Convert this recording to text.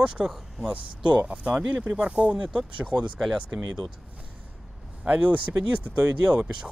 Дорожках у нас то автомобили припаркованы, то пешеходы с колясками идут. А велосипедисты то и дело по